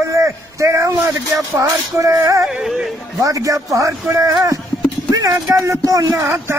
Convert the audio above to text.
تیرا ودھ گیا بھار کڑے، ودھ گیا بھار کڑے، بناں گل توں نہ۔